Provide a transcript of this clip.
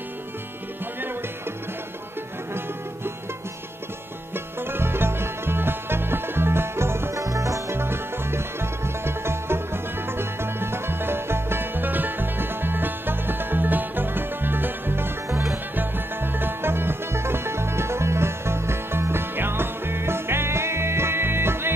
I'll get it when it comes around. Don't worry. Yonder stands.